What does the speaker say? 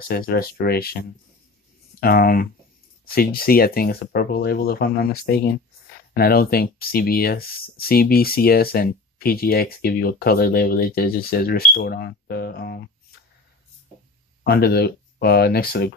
Says restoration. CGC, I think it's a purple label if I'm not mistaken. And I don't think CBCS and PGX give you a color label. It just says restored on the under the next to the.